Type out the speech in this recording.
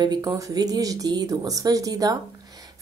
بكم في فيديو جديد ووصفه جديدة.